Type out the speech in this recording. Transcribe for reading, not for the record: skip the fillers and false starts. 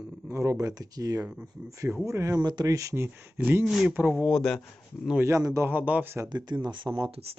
Робить такі фігури геометричні, лінії проводить. Ну, я не догадався, дитина сама тут.